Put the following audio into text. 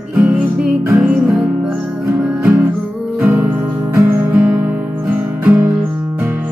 Ibig di magbabago.